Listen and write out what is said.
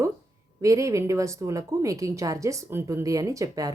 వేరే వెండి వస్తువులకు మేకింగ్ ఛార్జెస్ ఉంటుంది అని చెప్పారు.